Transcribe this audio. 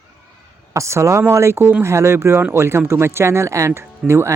আসসালামু আলাইকুম, hello everyone, welcome to my channel and new.